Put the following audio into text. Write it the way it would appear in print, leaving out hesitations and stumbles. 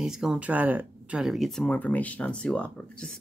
He's going to try to get some more information on Sue Opper. Just